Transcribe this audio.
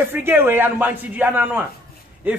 Ɛfiri gay wei ano, bankye dua no ano a.